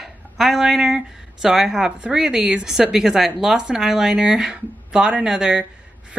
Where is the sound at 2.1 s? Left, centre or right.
Centre.